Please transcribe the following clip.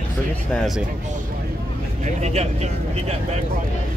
Pretty snazzy. He got back.